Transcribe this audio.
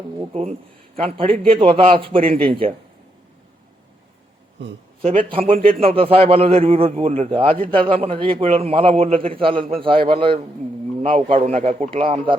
उठून कानफडीत देत होता आजपर्यंत त्यांच्या सभेत थांबून देत नव्हता. साहेबाला जर विरोध बोललं तर अजितदादा म्हणायचं एक वेळा मला बोललं तरी चालेल, पण साहेबाला नाव काढू नका. कुठला आमदार.